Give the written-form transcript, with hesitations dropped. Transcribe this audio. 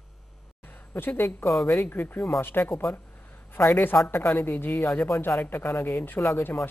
રુચિત, એક very quick view Mastek ઉપર. Friday 7 ટકાની તેજી, આજે પણ 4-1 ટકાના ગેઇન. શું લાગે છે?